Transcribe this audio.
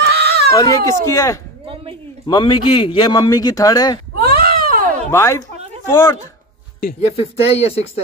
और ये किसकी है? मम्मी की। ये मम्मी की थर्ड है, भाई फोर्थ। ये फिफ्थ है, ये सिक्स्थ है।